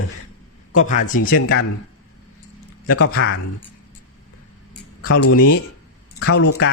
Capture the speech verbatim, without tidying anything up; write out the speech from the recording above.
ก็ผ่านชิงเช่นกัน แล้วก็ผ่าน เข้ารูนี้ เข้ารูกลาง